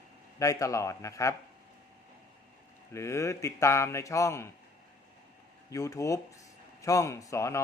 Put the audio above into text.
ได้ตลอดนะครับ หรือติดตามในช่อง YouTube ช่องสน.